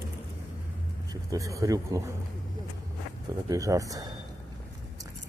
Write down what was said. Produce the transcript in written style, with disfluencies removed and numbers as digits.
Чи хтось хрюкнув. Це такий жарт.